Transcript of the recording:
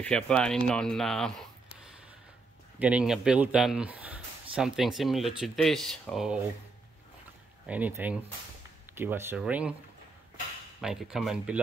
If you're planning on getting a build done, something similar to this or anything, give us a ring, make a comment below.